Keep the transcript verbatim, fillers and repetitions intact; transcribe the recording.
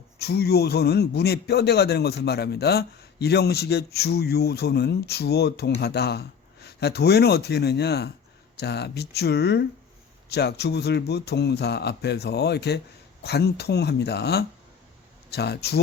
주요소는 문의 뼈대가 되는 것을 말합니다. 일형식의 주요소는 주어 동사다. 자, 도해는 어떻게 하느냐? 자, 밑줄, 짝, 주부술부 동사 앞에서 이렇게 관통합니다. 자, 주어.